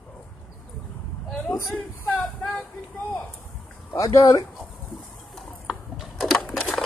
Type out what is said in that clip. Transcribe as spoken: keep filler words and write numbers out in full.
I don't need to stop now. Keep going. I got it.